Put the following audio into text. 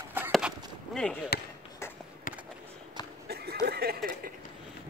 Nigga.